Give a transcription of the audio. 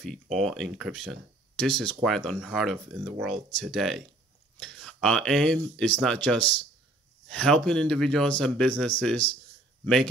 Or encryption. This is quite unheard of in the world today. Our aim is not just helping individuals and businesses make